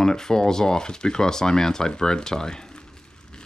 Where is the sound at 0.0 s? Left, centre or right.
Left.